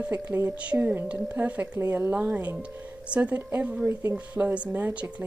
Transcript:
Perfectly attuned and perfectly aligned, so that everything flows magically.